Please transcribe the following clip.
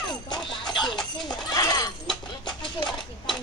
更高达9200令吉。他说啊，警方。